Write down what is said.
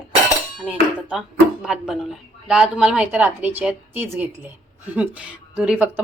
आणि ह्याच्यात आता भात बनवला आहे. डाळ तुम्हाला माहिती आहे रात्रीची आहे, तीच घेतली आहे. धुरी फक्त.